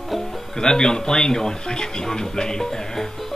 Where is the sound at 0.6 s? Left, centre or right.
Centre.